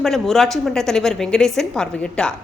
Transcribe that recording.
ஊராட்சி மன்ற தலைவர் வெங்கடேசன் பார்வையிட்டார்.